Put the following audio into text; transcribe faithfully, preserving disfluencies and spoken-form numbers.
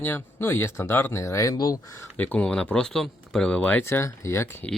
Ну і є стандартний Rainbow, в якому вона просто переливається, як і.